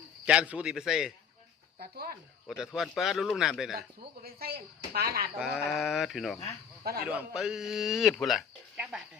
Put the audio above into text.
จานสูตีไปใส่ ตะท่วน โอ้แต่ทวนป้าดลูกน้ำได้นะ บักสูก็ไปใส่ปลาหลาด ป้าดพี่น้อง ปลาหลาด พี่น้องปื๊ดพุ่นล่ะ จักบาท